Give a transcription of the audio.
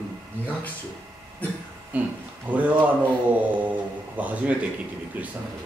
二楽章。うん、これは僕が初めて聞いてびっくりしたんだけど。